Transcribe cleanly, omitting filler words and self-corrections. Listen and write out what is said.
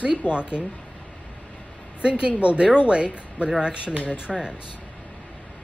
Sleepwalking, thinking, well, they're awake, but they're actually in a trance.